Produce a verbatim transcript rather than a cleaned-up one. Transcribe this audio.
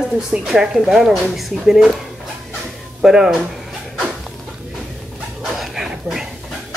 Do sleep tracking, but I don't really sleep in it. But um, I'm out of breath.